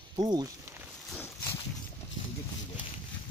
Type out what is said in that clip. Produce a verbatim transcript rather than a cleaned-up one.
보고 오시. 이게.